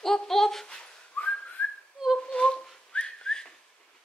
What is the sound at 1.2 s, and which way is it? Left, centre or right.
Whistling, left.